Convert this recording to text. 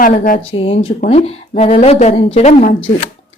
చేయించుకుని మెడలో ధరించడం మంచిది.